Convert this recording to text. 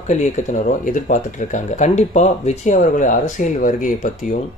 மக்கள் இயக்கத்தினரும் எதிர்பார்த்துட்டு இருக்காங்க. கண்டிப்பா விஜய் அவர்களுடைய அரசியல் வருகையை பத்தியும்